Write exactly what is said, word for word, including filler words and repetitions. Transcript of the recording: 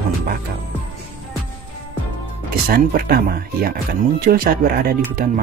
Pohon bakau. Kesan pertama yang akan muncul saat berada di hutan.